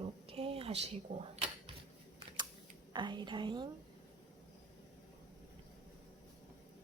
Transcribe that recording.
이렇게 하시고 아이라인.